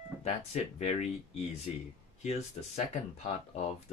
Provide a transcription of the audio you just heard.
That's it, very easy. Here's the second part of the